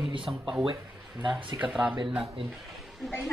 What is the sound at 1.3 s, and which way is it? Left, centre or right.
Speech, centre.